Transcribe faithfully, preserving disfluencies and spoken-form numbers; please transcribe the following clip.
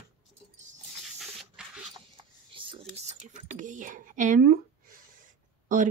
Sorry sorry फट गया ये, एम और।